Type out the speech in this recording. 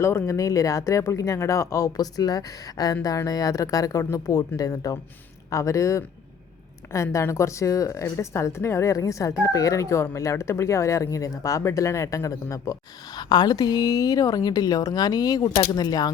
ഉറങ്ങുന്നേ ഇല്ല. രാത്രി ആയപ്പോഴേക്കും ഞങ്ങളുടെ ഓപ്പോസിറ്റുള്ള എന്താണ് യാത്രക്കാരൊക്കെ അവിടെ നിന്ന് പോയിട്ടുണ്ടായിരുന്നു കേട്ടോ. അവർ എന്താണ് കുറച്ച് എവിടെ സ്ഥലത്തിന് അവർ ഇറങ്ങിയ സ്ഥലത്തിന്റെ പേരെനിക്ക് ഓർമ്മയില്ല. അവിടുത്തെ അവർ ഇറങ്ങിയിട്ടുണ്ടായിരുന്നു. അപ്പോൾ ആ ബെഡിലാണ് ഏട്ടൻ കിടക്കുന്നത്. അപ്പോൾ ആൾ തീരെ ഉറങ്ങിയിട്ടില്ല, ഉറങ്ങാനേ കൂട്ടാക്കുന്നില്ല.